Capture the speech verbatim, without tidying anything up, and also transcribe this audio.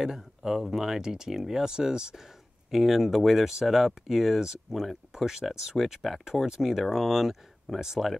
Of my D T N V S's, and the way they're set up is when I push that switch back towards me, they're on. When I slide it